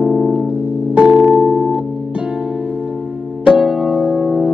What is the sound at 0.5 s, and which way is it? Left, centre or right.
Music, right.